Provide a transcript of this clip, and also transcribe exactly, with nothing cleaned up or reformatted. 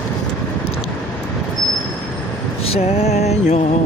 Señor.